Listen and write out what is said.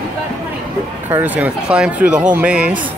Carter's gonna climb through the whole maze.